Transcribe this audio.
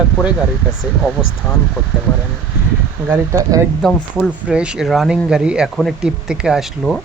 করে গাড়ির কাছে অবস্থান করতে পারেন। গাড়িটা একদম full fresh running গাড়ি, এখনই টিপ থেকে আসলো।